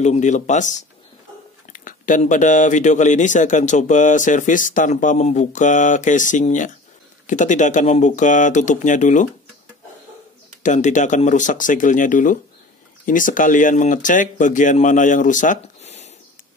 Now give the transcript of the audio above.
Belum dilepas. Dan pada video kali ini saya akan coba servis tanpa membuka casingnya. Kita tidak akan membuka tutupnya dulu dan tidak akan merusak segelnya dulu. Ini sekalian mengecek bagian mana yang rusak.